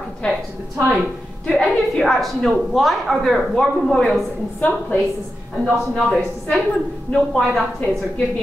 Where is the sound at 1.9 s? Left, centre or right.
Centre.